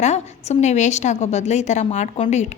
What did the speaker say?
ಸುಮ್ಮನೆ ವೇಸ್ಟ್ ಆಗೋ ಬದಲು ಈ ಥರ ಮಾಡಿಕೊಂಡು.